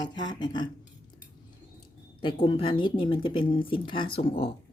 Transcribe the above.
ชาดนะคะ แต่กรมพาณิชย์นี่มันจะเป็นสินค้าส่งออก